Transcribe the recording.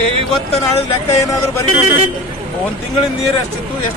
ಇವತ್ತು ನಾಳೆ ಲೆಕ್ಕ ಏನಾದರೂ ಬರೀ ಒಂದು ತಿಂಗಳಿನ ನೀರು ಎಷ್ಟಿತ್ತು, ಎಷ್ಟು.